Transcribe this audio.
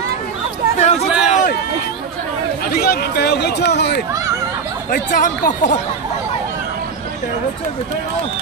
掉佢出去！點解唔掉佢出去？你爭波，掉佢出去咪得咯。